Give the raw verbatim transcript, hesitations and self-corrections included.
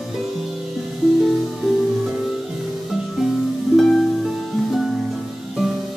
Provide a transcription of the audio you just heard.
(no speech)